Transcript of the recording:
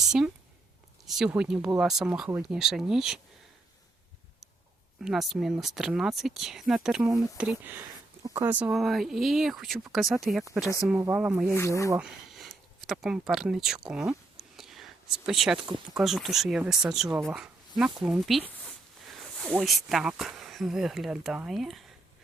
Всім. Сьогодні була сама холодніша ніч. У нас мінус 13 на термометрі показувала. І хочу показати, як перезимувала моя віола в такому парничку. Спочатку покажу те, що я висаджувала на клумбі. Ось так виглядає.